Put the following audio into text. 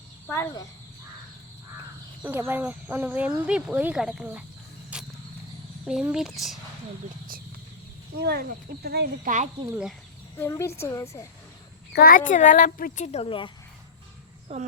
பாருங்க, இங்கே பாருங்க, ஒன்று வெம்பி போய் கிடக்குங்க. வெம்பிருச்சு. வெம்பிடுச்சு. இங்க பாருங்க, இப்போ தான் இது காய்க்குதுங்க. வெம்பிருச்சுங்க சார். காய்ச்சதெல்லாம் பிச்சுட்டோங்க.